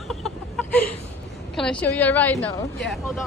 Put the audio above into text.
Can I show you a ride now? Yeah, hold on.